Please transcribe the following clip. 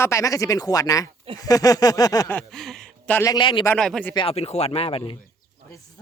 ต่อไปมันก็สิเป็นขวดนะ ตอนแรกๆ นี่บ่าวน้อยเพิ่นสิไปเอาเป็นขวดมาบัดนี้